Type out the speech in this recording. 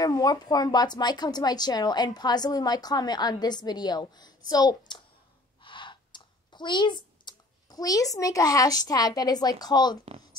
More Pornbots might come to my channel and possibly might comment on this video. So please, please make a hashtag that is like called